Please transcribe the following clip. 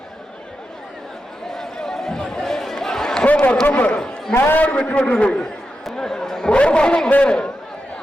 Super super, மாடு வெற்றி பெற்றது. ஒரு சீலிங் ஃபேன்.